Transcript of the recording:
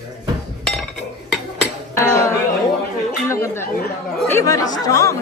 Look at that. Hey, very strong.